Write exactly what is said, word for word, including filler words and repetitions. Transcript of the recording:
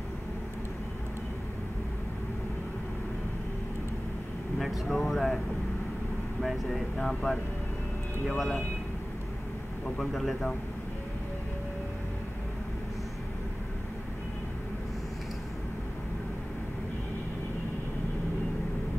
Net slow हो रहा है, मैं इसे यहाँ पर ये वाला ओपन कर लेता हूँ।